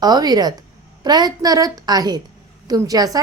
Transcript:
अविरत प्रयत्नरत आहेत. तुमच्यासाठी.